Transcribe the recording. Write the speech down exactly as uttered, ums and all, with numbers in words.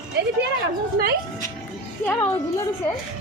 এই যে পেয়ারা গাছ নাই, পেয়ারা ওই ঝুলে রয়েছে।